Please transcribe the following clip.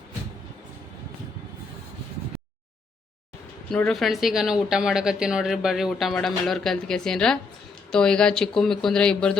ನೋಡ್ರಿ ಫ್ರೆಂಡ್ಸ್, ಈಗ ನಾವು ಊಟ ಮಾಡಕತ್ತೀವಿ ನೋಡ್ರಿ. ಬರ್ರಿ ಊಟ ಮಾಡಮ್ ಎಲ್ಲರೂ ಕಲ್ತ್ ಕೇಸಿನ್ರ. ತೋ ಈಗ ಚಿಕ್ಕು ಮಿಕ್ಕುಂದ್ರೆ ಇಬ್ಬರದು.